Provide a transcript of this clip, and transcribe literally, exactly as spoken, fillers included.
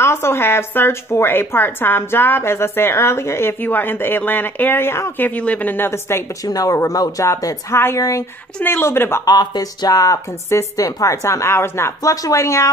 I also have search for a part-time job. As I said earlier, if you are in the Atlanta area, I don't care if you live in another state, but you know a remote job that's hiring. I just need a little bit of an office job, consistent part-time hours, not fluctuating hours.